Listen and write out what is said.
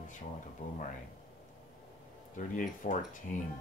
Thrown like a boomerang. 38-14.